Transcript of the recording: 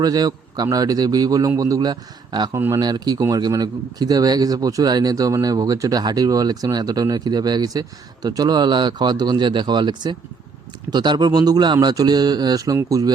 যাই হোক, আমরা ওইটি থেকে বেরিয়ে পড়লাম বন্ধুগুলা। এখন মানে আর কি কম আর কি, মানে খিদে পেয়ে গেছে প্রচুর, আর এনে তো মানে ভোগের চোটে হাঁটির বাবা লাগছে না, এতটা মানে খিদে পেয়ে গেছে। তো চলো খাওয়ার দোকান যা দেখাওয়া লাগছে। তো তারপর বন্ধুগুলো আমরা চলে আসলাম কুচবিহার।